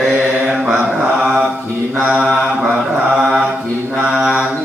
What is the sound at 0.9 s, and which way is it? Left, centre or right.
Mantra, centre.